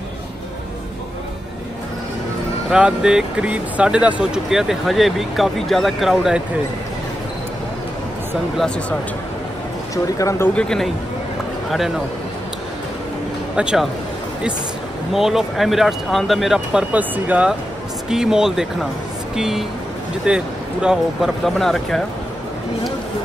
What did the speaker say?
رات دے قریب 10:30 ہو چکے آ تے ہجے وی کافی زیادہ کراؤڈ ہے ایتھے۔ سن گلاسز 60 چوری کرن دؤ گے کہ نہیں، I don't know. اچھا، اس مال آف ایمریٹس آؤن دا میرا پرپز سیگا سکی مال دیکھنا، سکی جتھے پورا اوہ برف دا بنا رکھیا ہے۔